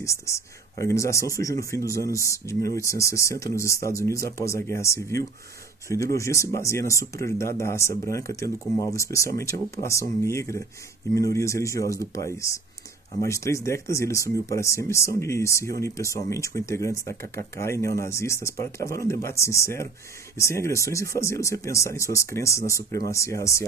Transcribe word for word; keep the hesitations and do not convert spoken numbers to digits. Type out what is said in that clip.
A organização surgiu no fim dos anos de mil oitocentos e sessenta nos Estados Unidos após a Guerra Civil. Sua ideologia se baseia na superioridade da raça branca, tendo como alvo especialmente a população negra e minorias religiosas do país. Há mais de três décadas, ele assumiu para si a missão de se reunir pessoalmente com integrantes da K K K e neonazistas para travar um debate sincero e sem agressões e fazê-los repensarem suas crenças na supremacia racial.